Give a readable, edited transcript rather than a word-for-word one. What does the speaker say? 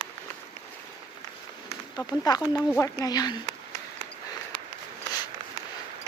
Papunta ako ng work ngayon.